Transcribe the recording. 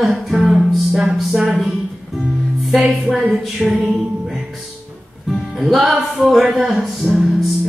Time stops. I need faith when the train wrecks and love for the suspects.